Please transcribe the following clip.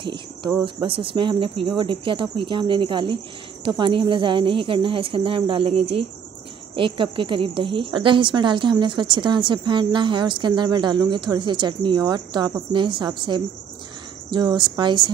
थी। तो बस इसमें हमने फुल्कियों को डिप किया था, फुल्कियाँ हमने निकाली, तो पानी हमने ज़ाया नहीं करना है। इसके अंदर हम डालेंगे जी 1 कप के करीब दही, और दही इसमें डाल के हमने इसको अच्छी तरह से फेंटना है। और इसके अंदर मैं डालूँगी थोड़ी सी चटनी और, तो आप अपने हिसाब से जो स्पाइस।